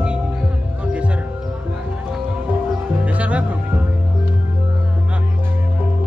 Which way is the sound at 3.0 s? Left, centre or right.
Right.